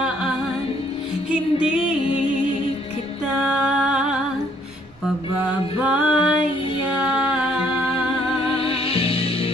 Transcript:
Hindi kita pababayaan.